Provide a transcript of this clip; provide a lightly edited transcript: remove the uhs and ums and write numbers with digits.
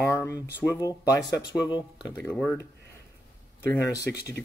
Arm swivel, bicep swivel, couldn't think of the word. 360